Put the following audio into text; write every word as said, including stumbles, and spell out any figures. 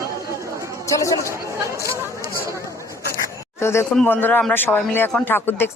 চলো চলো। তো দেখুন বন্ধুরা, আমরা সবাই মিলে এখন ঠাকুর দেখতে।